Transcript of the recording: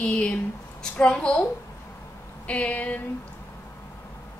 Stronghold, and.